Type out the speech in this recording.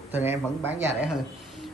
Thì em vẫn bán giá rẻ hơn.